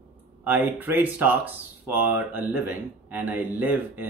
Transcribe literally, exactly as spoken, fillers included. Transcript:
I trade stocks for a living and I live in